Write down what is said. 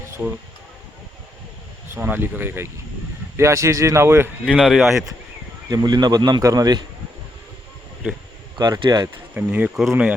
सोनाली का काही काही की हे असे जे नावं लिहिणारे आहेत, जे मुलींना बदनाम करणारे आपले कार्टे आहेत, त्यांनी हे करू नये.